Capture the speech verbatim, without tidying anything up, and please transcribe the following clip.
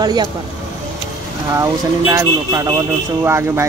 गाड़िया पर। हाँ उसने ना गेलो काटवा से वो आगे भाई।